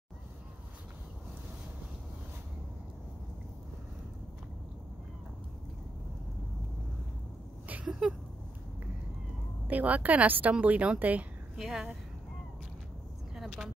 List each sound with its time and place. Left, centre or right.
8.0 s a sound: centre
9.7 s speech: centre
11.5 s speech: centre
13.3 s vehicle: centre